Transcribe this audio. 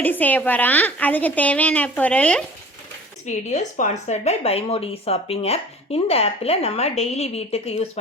செய்ய போகிறோம். அதுக்கு தேவையான பொருள். Video sponsored by Buymode e shopping app. இந்த ஆப்பில் நம்ம டெய்லி வீட்டுக்கு யூஸ்.